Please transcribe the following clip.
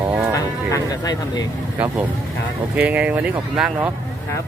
โอเค ตังกับไส้ทำเอง ครับผม ครับ โอเคไงวันนี้ขอบคุณมากเนาะ ครับ